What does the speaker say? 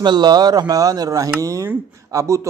बिस्मिल्लाहिर्रहमानिर्रहीम। Abu.